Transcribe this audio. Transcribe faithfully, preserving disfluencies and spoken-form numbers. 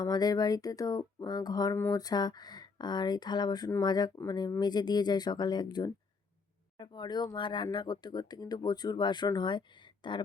আমাদের বাড়িতে তো ঘর মোছা আর এই থালা বাসন মাজা মানে মেজে দিয়ে যায় সকালে একজন। তারপরেও মা রান্না করতে করতে কিন্তু প্রচুর বাসন হয়। তার।